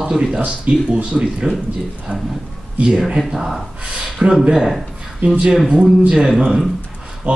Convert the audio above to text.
Auctoritas, 이 authority를 이제 이해를 했다. 그런데 이제 문제는